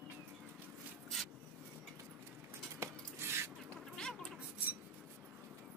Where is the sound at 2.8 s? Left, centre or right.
Right.